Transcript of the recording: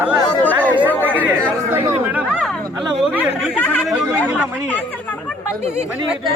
ಅಲ್ಲ, ಹೋಗ್ಲಿ, ಡ್ಯೂಟಿ ಸಮಯದಲ್ಲಿ ಹೋಗಂಗಿಲ್ಲ ಮನೆಗೆ. ಕ್ಯಾನ್ಸಲ್ ಮಾಡ್ಕೊಂಡು ಬಂದಿದ್ದೀನಿ. ಮನೆಗೆ.